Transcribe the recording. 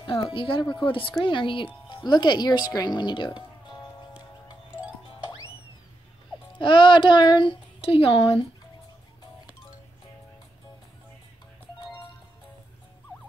Oh, you gotta record the screen, or you look at your screen when you do it. Oh, darn to yawn.